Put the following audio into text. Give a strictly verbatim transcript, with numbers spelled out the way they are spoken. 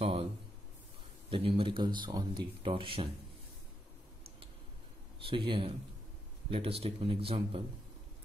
Solve the numericals on the torsion. So here let us take one example.